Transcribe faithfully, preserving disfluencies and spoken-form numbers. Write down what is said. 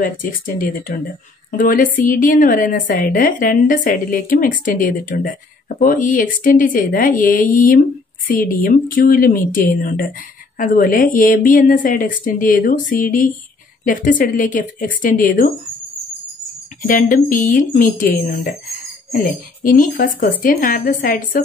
വരച്ച് എക്സ്റ്റെൻഡ് ചെയ്തിട്ടുണ്ട്. അതുപോലെ സി ഡി എന്ന് പറയുന്ന സൈഡ് രണ്ട് സൈഡിലേക്കും എക്സ്റ്റെൻഡ് ചെയ്തിട്ടുണ്ട്. അപ്പോൾ ഈ എക്സ്റ്റെൻഡ് ചെയ്ത എ ഇയും സി ഡിയും ക്യൂവിൽ മീറ്റ് ചെയ്യുന്നുണ്ട്. അതുപോലെ എ ബി എന്ന സൈഡ് എക്സ്റ്റെൻഡ് ചെയ്തു, C D left സൈഡിലേക്ക് എക്സ്റ്റെൻഡ് ചെയ്തു, രണ്ടും പിയിൽ മീറ്റ് ചെയ്യുന്നുണ്ട്, അല്ലേ? ഇനി first question, are the sides of